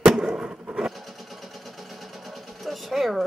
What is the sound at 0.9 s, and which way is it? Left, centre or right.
Vehicle, centre.